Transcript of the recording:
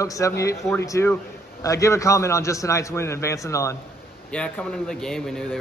78-42. Give a comment on just tonight's win and advancing on. Yeah, coming into the game, we knew they